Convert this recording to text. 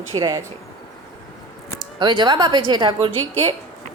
પૂછી રહ્યા છે. હવે જવાબ આપે છે ઠાકોરજી કે